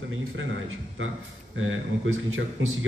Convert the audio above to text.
Também em frenagem, tá? É uma coisa que a gente já conseguiu.